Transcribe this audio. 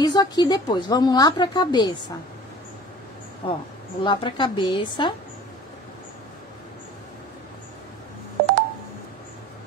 Aqui depois, vamos lá pra cabeça. Ó, vou lá pra cabeça.